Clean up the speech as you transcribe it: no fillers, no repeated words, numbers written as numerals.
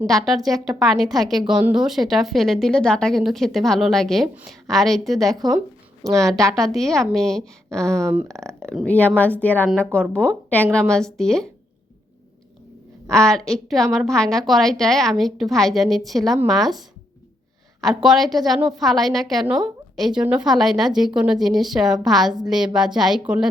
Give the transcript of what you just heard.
ডাটার যে একটা পানি থাকে গন্ধ, সেটা ফেলে দিলে ডাটা কিন্তু খেতে ভালো লাগে। আর এই তো দেখো ডাটা দিয়ে আমি ইয়া মাছ দিয়ে রান্না করব, ট্যাংরা মাছ দিয়ে। আর একটু আমার ভাঙা কড়াইটায় আমি একটু ভাইজা নিচ্ছিলাম মাছ। আর কড়াইটা যেন ফালাই না কেন, এই জন্য ফালাই না, যে কোনো জিনিস ভাজলে বা যাই করলে।